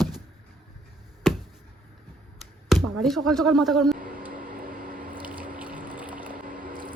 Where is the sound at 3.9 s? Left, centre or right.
Right.